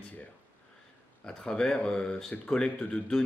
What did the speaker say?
À travers cette collecte de données.